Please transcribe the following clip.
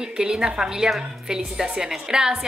Qué linda familia, felicitaciones. Gracias.